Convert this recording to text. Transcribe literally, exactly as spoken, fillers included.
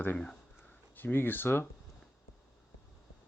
되면 지금 여기서.